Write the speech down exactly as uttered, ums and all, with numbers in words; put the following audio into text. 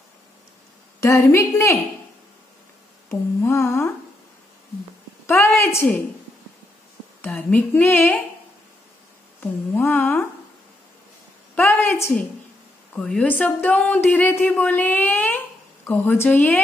ધાર્મિકને પૌવા ભાવે છે. ધાર્મિકને પૌવા ભાવે છે. કયો શબ્દ હું ધીરેથી બોલી? કહો જોઈએ.